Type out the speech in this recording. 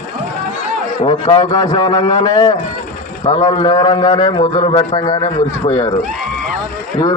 ఒక్క అవకాశం అనగానే తలలు నివరంగానే ముద్దులు పెట్టంగానే మురిసిపోయారు. ఈ